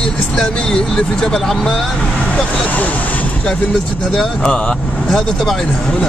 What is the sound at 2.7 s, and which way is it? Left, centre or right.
Speech, left.